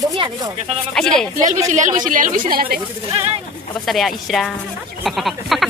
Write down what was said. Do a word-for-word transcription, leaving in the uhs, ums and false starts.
আহিছে দে। লেল বুইছি, লেল বুইছি, লেল বুইছি নালাতে। অৱস্থা বেয়া, ইছৰাম।